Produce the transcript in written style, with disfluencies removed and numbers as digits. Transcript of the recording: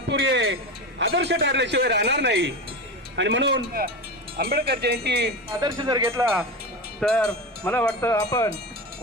हे आदर्श ठरल्याशिवाय राहणार नाही. आणि म्हणून आंबेडकर जयंती आदर्श जर घेतला तर मला वाटतं आपण.